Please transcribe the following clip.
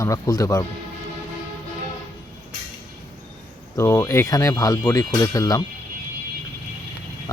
আমরা খুলতে পারবো। তো এখানে ভাল্ব বডি খুলে ফেললাম।